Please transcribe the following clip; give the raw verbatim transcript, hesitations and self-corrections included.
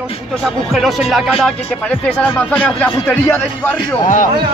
Los putos agujeros en la cara que te pareces a las manzanas de la frutería de mi barrio. Ah.